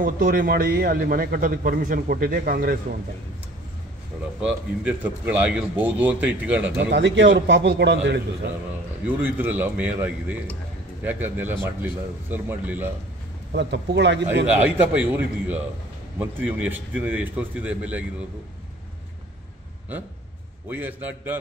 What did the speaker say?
ಒತ್ತುವರಿ ಮಾಡಿ ಅಲ್ಲಿ ಮನೆ ಕಟ್ಟೋದಕ್ಕೆ ಪರ್ಮಿಷನ್ ಕೊಟ್ಟಿದ್ದೆ ಕಾಂಗ್ರೆಸ್ ಅಂತ. ನೋಡಪ್ಪ, ಹಿಂದೆ ತಪ್ಪುಗಳಾಗಿರ್ಬೋದು ಅಂತ ಇಟ್ಕೊಳ್ಳೋಣ. ಮತ್ತೆ ಅದಕ್ಕೆ ಅವರು ಪಾಪದ ಕೊಡ ಅಂತ ಹೇಳಿದ್ದು ಸರ್. ಇವರು ಇದ್ರಲ್ಲ ಮೇಯರ್ ಆಗಿದೆ, ಯಾಕೆ ಅದನ್ನೆಲ್ಲ ಮಾಡಲಿಲ್ಲ, ಸರ್ ಮಾಡಲಿಲ್ಲ? ಅಲ್ಲ, ತಪ್ಪುಗಳಾಗಿದ್ದು. ಆಯ್ತಪ್ಪ, ಇವರು ಈಗ ಮಂತ್ರಿ, ಇವನು ಎಷ್ಟು ದಿನ ಎಷ್ಟು ವರ್ಷದಿಂದ MLA ಆಗಿರೋದು? Why has not done?